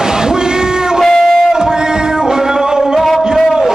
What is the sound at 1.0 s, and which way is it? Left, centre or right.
Guitar, centre.